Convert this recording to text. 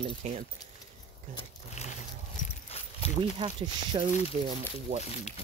Can. Good girl. We have to show them what we